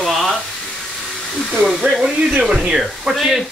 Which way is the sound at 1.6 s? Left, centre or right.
Centre.